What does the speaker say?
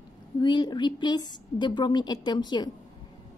will replace the bromine atom here.